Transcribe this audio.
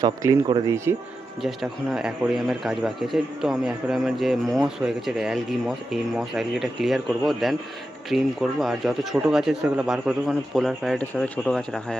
সব ক্লিন করে দিয়েছি। জাস্ট এখন অ্যাকোয়ারিয়ামের কাজ বাকি আছে। তো আমি অ্যাকোয়ারিয়ামের যে মস হয়ে গেছে, অ্যালগি মস, এই মস অ্যালগিটা ক্লিয়ার করবো, দেন ট্রিম করবো। আর যত ছোটো গাছ আছে সেগুলো বার করে দেবো, মানে পোলার প্যারেটের সাথে ছোটো গাছ রাখা।